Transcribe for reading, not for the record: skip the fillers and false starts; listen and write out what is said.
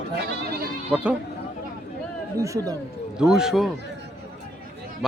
কত? 200 দাম। 200।